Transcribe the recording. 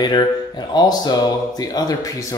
Later, and also the other piece.